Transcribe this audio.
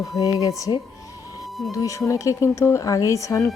হয়ে গেছে। দুই সোনাকে কিন্তু আগেই স্নান।